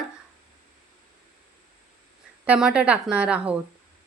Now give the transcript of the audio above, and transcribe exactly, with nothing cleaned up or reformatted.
टमाटर टाकणार आहोत.